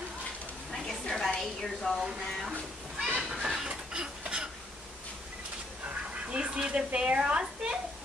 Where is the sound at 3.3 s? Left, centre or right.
Centre.